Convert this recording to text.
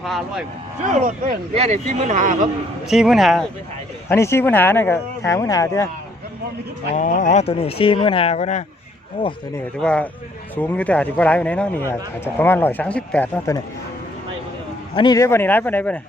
500 ซื้อรถเลย เนี่ยนี่45,000ครับ 45,000อันนี้45,000นั่นก็55,000เด้อ อ๋อตัวนี้45,000ก็นะโอ้ตัวนี้ก็ถือว่าสูงอยู่แต่อาจจะบ่หลายปานใดเนาะนี่อาจจะประมาณ138เนาะตัวนี้ อันนี้เด้บ่นี่หลายปานใดบ่เนี่ย